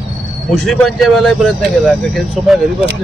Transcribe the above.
मुश्रीफांच्या वेळेलाही प्रयत्न केला की किरीट सोमय्या घरी बसले.